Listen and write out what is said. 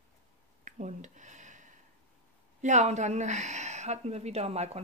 Und ja, und dann hatten wir wieder mal Kontakt.